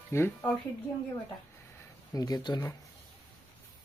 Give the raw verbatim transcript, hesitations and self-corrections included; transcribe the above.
हं? औषध घेऊन घे बेटा. घेतो ना.